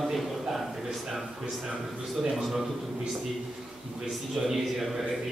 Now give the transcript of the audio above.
È importante questo tema, soprattutto in questi giorni. Ieri sera.